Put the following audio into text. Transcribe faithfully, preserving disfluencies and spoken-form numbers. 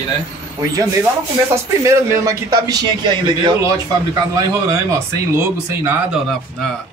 Né? Foi em janeiro, lá no começo, as primeiras mesmo. Aqui tá a bichinha aqui ainda. Aqui, ó. Primeiro Lote fabricado lá em Roraima, ó. Sem logo, sem nada, ó. Na, na...